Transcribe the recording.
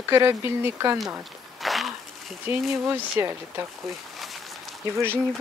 Корабельный канат. Где они его взяли такой? Его же не